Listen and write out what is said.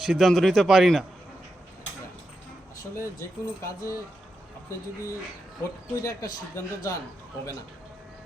সিদ্ধান্ত নিতে পারি না। আসলে যে কোনো কাজে আপনি যদি হট করে একটা সিদ্ধান্ত যান, হবে না।